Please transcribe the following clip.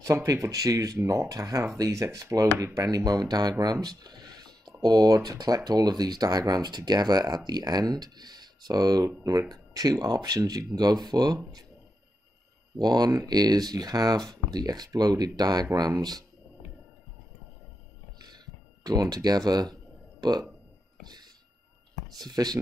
Some people choose not to have these exploded bending moment diagrams or to collect all of these diagrams together at the end. So there are two options you can go for. One is you have the exploded diagrams drawn together, but sufficient.